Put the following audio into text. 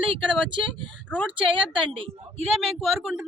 ఇక్కడ వచ్చి రోడ్ చేయొద్దండి. ఇదే మేము కోరుకుంటున్నాం.